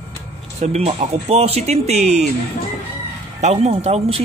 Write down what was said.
Sabi mo, ako po si Tintin. Tawag mo si